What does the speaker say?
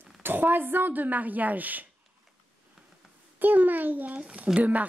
3 ans de mariage. De mariage. De mariage.